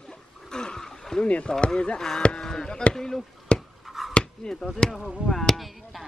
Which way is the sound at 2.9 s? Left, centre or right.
Centre.